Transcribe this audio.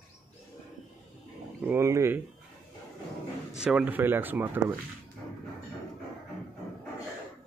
Only 75 lakhs మాత్రమే.